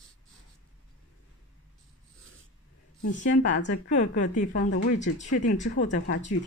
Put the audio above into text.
你先把这各个地方的位置确定之后，再画具体。